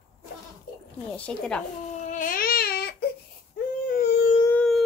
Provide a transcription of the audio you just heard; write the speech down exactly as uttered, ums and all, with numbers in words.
Yeah, shake that off.